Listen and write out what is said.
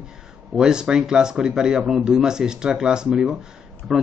OS ପାଇଁ class କରିପାରିବେ। ଆପଣଙ୍କୁ 2 ମାସ ଏକ୍ସଟ୍ରା କ୍ଲାସ୍ ମିଳିବ। ଆପଣ।